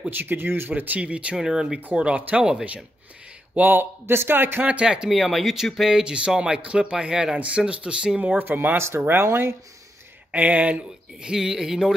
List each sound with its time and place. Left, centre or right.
0.1 s speech: right
1.3 s speech: centre
2.0 s speech: right
3.5 s speech: right
4.0 s speech: right
4.8 s speech: centre
5.1 s speech: centre
8.4 s speech: right
8.7 s speech: right
10.3 s speech: right
11.2 s speech: centre